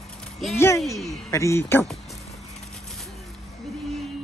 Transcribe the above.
Yay! Ready, go!